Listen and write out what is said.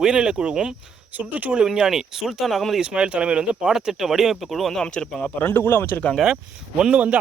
உயர்நிலை குழுவும், சுற்றுச்சூழல் விஞ்ஞானி சுல்தான் அகமது இஸ்மாயில் தலைமையில் வந்து பாடத்திட்ட வடிவமைப்பு குழு வந்து அமைச்சிருப்பாங்க. அப்போ ரெண்டு குழு அமைச்சிருக்காங்க. ஒன்று வந்து